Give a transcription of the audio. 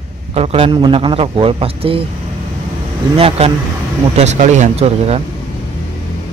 Kalau kalian menggunakan rockwool pasti ini akan mudah sekali hancur ya kan.